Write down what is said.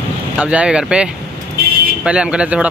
अब जाएगा घर पे, पहले हम कर लेते थोड़ा।